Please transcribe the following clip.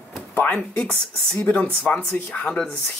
Beim X27 handelt es sich